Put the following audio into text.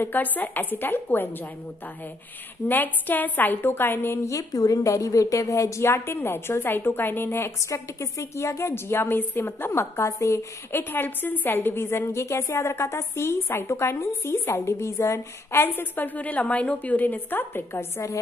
Precursor acetyl coenzyme होता है। Next है साइटोकाइनिन, ये प्यूरिन डेरिवेटिव है। जियाटिन नेचुरल साइटोकाइनिन है। एक्सट्रैक्ट किससे किया गया? जिया मेज से, मतलब मक्का से। It helps in cell division. ये कैसे याद रखा था? C cytokinin, C cell division. N6 perfluoryl amino purine इसका प्रिकर्सर है।